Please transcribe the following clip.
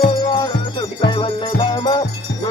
Kaivalyadham.